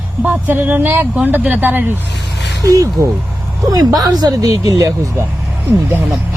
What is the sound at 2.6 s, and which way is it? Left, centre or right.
Speech, right.